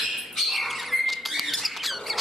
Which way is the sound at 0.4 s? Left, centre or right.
Centre.